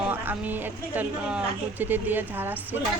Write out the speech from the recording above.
আমি একটা বুঝিতে দিয়ে ঝাড়াচ্ছি। কারণ।